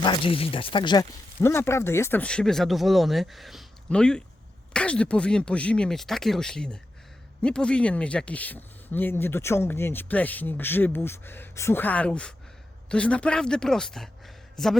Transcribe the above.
Bardziej widać. Także no naprawdę jestem z siebie zadowolony. No i każdy powinien po zimie mieć takie rośliny. Nie powinien mieć jakichś niedociągnięć, pleśni, grzybów, sucharów. To jest naprawdę proste.